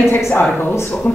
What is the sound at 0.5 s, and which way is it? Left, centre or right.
Speech, left.